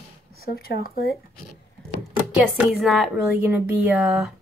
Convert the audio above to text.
Some chocolate. Guessing he's not really going to be.